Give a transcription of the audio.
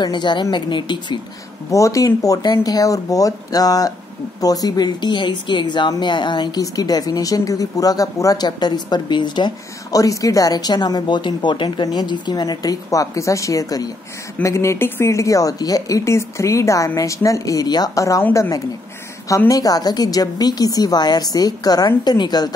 करने जा रहे हैं मैग्नेटिक फील्ड। बहुत ही इंपॉर्टेंट है और बहुत पॉसिबिलिटी है इसकी एग्जाम में आने की इसकी डेफिनेशन, क्योंकि पूरा का पूरा चैप्टर इस पर बेस्ड है और इसकी डायरेक्शन हमें बहुत इंपॉर्टेंट करनी है, जिसकी मैंने ट्रिक को आपके साथ शेयर करी है। मैग्नेटिक फील्ड क्या होती है? It is three dimensional area around a magnet. हमने कहा था कि जब भी किसी वायर से करंट निकलता